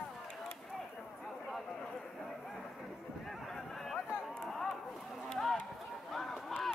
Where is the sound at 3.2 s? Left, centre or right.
Centre.